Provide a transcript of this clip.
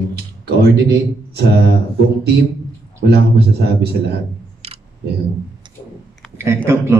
Coordinate sa buong team. Wala akong masasabi sa lahat. Ayan. Eh, ikaw, Chloe.